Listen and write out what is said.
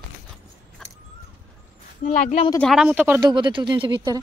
ଲାଗିଲା ମତେ ଝାଡ଼ା ମୁତ କରିଦେବୁ ବୋଧେ ତୁ ଜିନିଷ ଭିତରେ।